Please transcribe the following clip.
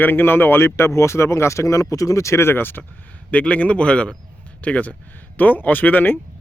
এখানে কিন্তু আমাদের অলিভটা ভূয়াস্ত্র দর্পণ গাছটা কিন্তু প্রচুর কিন্তু ছেড়েছে গাছটা, দেখলে কিন্তু বোঝা যাবে, ঠিক আছে। তো অসুবিধা নেই।